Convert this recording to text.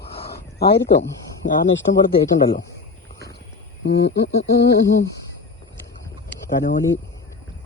ആയിരിക്കും, കാരണം ഇഷ്ടം പോലെ തേക്കുണ്ടല്ലോ. കനോലി.